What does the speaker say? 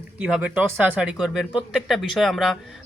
কিভাবে টর্চ ছাড়াছাড়ি করবেন, প্রত্যেকটা বিষয় আমরা